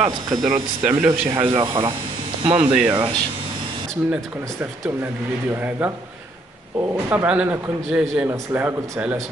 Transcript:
تقدروا تستعملوه في شي حاجة أخرى، ما نضيعوهش. نتمنى تكونوا استفدتوا من هذا الفيديو هذا. وطبعا أنا كنت جاي نغسلها، قلت علاش.